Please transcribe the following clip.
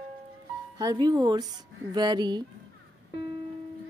Herbivores vary.